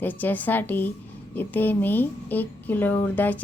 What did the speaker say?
त्याच्यासाठी इथे मी 1 किलो उडदाची.